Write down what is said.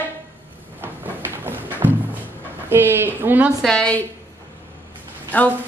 E 1 6. Ok.